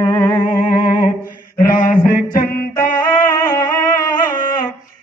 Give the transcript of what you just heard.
राज चंदा।